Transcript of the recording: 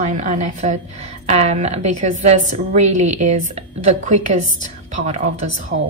Time and effort, because this really is the quickest part of this whole.